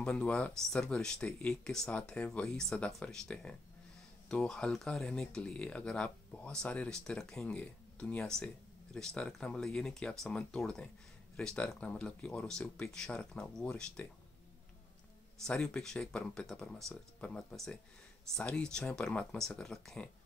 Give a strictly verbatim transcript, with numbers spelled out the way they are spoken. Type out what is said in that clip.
संबंध व सर्व रिश्ते एक के साथ हैं, वही सदा फरिश्ते हैं। तो हल्का रहने के लिए अगर आप बहुत सारे रिश्ते रखेंगे दुनिया से, रिश्ता रखना मतलब ये नहीं कि आप संबंध तोड़ दें, रिश्ता रखना मतलब कि और उससे उपेक्षा रखना, वो रिश्ते, सारी उपेक्षा एक परमपिता परमात्मा से, सारी इच्छाएं परमात्मा से अगर रखें।